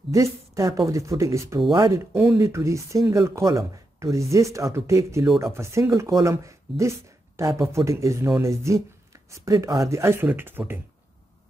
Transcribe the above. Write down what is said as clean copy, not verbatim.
This type of the footing is provided only to the single column to resist or to take the load of a single column. This type of footing is known as the spread or the isolated footing.